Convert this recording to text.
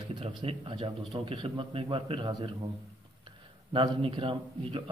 की तरफ से आज आप दोस्तों की खिदमत में एक बार फिर हाजिर हूँ। नाज़रीन किराम, ये जो।